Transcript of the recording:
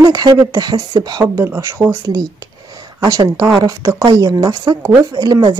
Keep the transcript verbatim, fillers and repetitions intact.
انك حابب تحس بحب الأشخاص ليك عشان تعرف تقيم نفسك وفق لمزاجك.